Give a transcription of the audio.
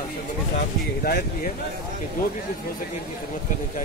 अशरफ अली साहब की हिदायत भी है कि जो भी कुछ हो सके इनकी खिदमत करनी चाहिए।